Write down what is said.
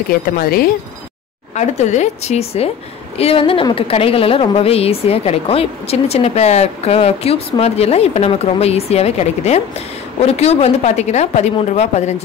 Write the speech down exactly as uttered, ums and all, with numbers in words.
ஏற்ற மாதிரி. அடுத்தது சீஸு. இது வந்து நமக்கு கடைகளெல்லாம் ரொம்பவே ஈஸியாக கிடைக்கும். சின்ன சின்ன க்யூப்ஸ் மாதிரியெல்லாம் இப்போ நமக்கு ரொம்ப ஈஸியாகவே கிடைக்குது. ஒரு க்யூப் வந்து பார்த்திங்கன்னா பதிமூணு ரூபா பதினஞ்சு.